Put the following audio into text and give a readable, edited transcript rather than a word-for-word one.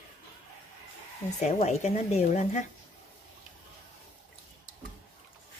Mình sẽ quậy cho nó đều lên ha.